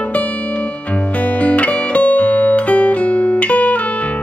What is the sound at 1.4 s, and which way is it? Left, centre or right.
Music, left.